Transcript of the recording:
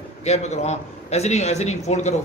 Gap में करो। हाँ ऐसे नहीं, ऐसे नहीं, फोल्ड करो।